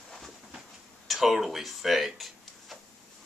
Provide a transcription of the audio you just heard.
Totally fake.